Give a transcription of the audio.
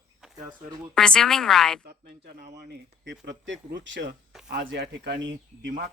त्या सर्व Resuming ride. हुतात्म्यांच्या नावाने हे प्रत्येक वृक्ष आज या ठिकाणी दिमाग.